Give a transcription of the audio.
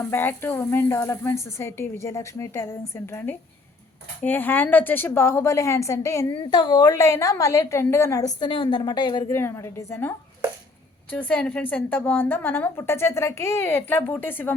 Back to Women Development Society Vijayalakshmi Tailoring Centre అండి. ఈ hand వచ్చేసి బాహుబలి హ్యాండ్స్ అంటే ఎంత ఓల్డ్ అయినా మళ్ళీ ట్రెండ్గా నడుస్తూనే ఉందన్నమాట. ఎవర్ గ్రీన్ అనమాట డిజైన్. చూసేయండి ఫ్రెండ్స్, ఎంత బాగుందో. మనము పుట్ట చేతులకి ఎట్లా బూటీస్ ఇవ్వం.